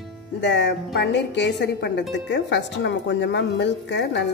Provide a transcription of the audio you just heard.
இந்த பன்னீர் கேசரி பண்ணுறதுக்கு ஃபஸ்ட்டு நம்ம கொஞ்சமாக மில்க்கை நல்லா